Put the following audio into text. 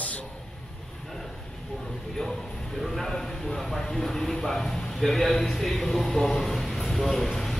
Puro tuyo. Pero naa mga apartment din ba? The real estate ko.